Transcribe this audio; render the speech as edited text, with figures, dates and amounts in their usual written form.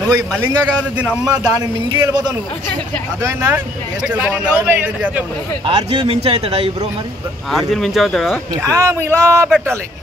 నువ్వు మలింగా కాదు, దీని అమ్మ దాన్ని మింగి వెళ్ళిపోతావు నువ్వు, అర్థమైందా? హెయిర్ స్టైల్ బాగుంది, మెయింటైన్ చేస్తావు నువ్వు. ఆర్జీవి మించి అవుతాడా ఈ బ్రో మరి? ఆర్జీవి మించి అవుతాడా? క్యామ్ ఇలా పెట్టాలి.